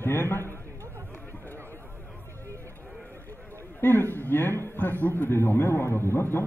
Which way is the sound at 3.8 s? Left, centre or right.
Left.